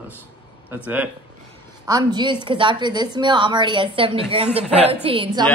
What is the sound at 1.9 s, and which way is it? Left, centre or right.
A woman's voice, centre.